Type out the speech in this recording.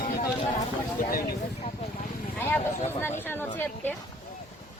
અહીંયા તો શૂઝના નિશાનો છે જ તે.